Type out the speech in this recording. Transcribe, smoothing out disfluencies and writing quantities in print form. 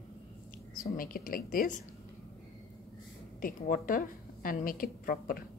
So make it like this. Take water and make it proper.